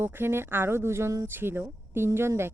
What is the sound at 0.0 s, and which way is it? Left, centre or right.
Speech, right.